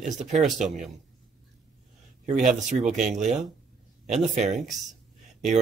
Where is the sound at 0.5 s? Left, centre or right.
Centre.